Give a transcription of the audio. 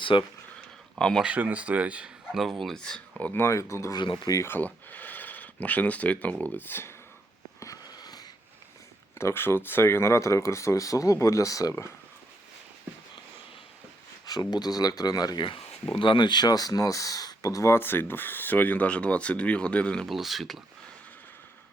Прицеп, а машини стоять на вулиці. Одна і дружина поїхала. Машини стоять на вулиці. Так що цей генератор я використовую сугубо для себе, щоб бути з електроенергією. Бо в даний час у нас по 20, сьогодні навіть 22 години не було світла.